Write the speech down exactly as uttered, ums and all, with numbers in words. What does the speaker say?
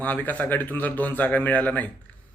महाविकास आघाडीतून जर दोन जागा मिळाल्या नाहीत.